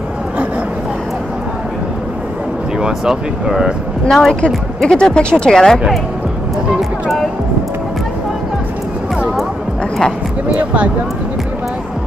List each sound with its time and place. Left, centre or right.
2.8 s speech: centre
4.1 s a woman's voice: centre
6.8 s music: centre
10.5 s speech: right